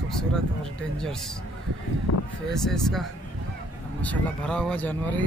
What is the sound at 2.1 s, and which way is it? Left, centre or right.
Speech, left.